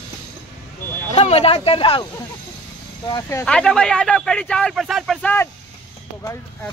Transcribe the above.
हम मजाक कर रहा हूँ। तो ऐसे आ जाओ भाई, आ जाओ, कड़ी चावल प्रसाद प्रसाद। तो गाइस।